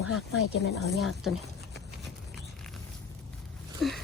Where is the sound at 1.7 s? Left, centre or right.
Centre.